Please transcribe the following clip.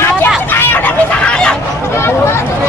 ឆ្កែអត់ដឹងពីសាហាវ។